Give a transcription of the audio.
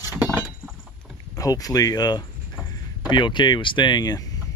Hopefully be okay with staying in.